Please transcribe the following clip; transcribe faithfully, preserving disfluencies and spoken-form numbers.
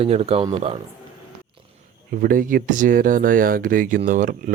തിരഞ്ഞെടുക്കാവുന്നതാണ്. ഇവിടേക്ക് എത്തിച്ചേരാനായി ആഗ്രഹിക്കുന്നവർ.